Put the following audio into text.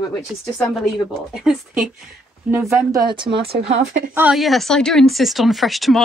Which is just unbelievable, is the November tomato harvest. Oh yes, I do insist on fresh tomatoes.